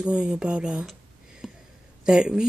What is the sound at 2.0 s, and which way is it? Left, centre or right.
Speech, centre.